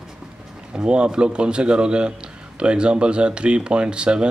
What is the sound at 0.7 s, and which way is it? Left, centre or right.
Speech, centre.